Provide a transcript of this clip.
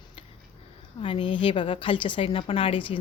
आणि हे बघा, खालच्या साईडनं पण 2.5 इंच.